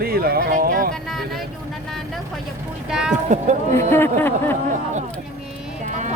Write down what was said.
รี่เหรอ ไม่ได้เจอกันนานนะอยู่นานๆเด้อคอยอยากคุยเจ้า อย่างนี้ก็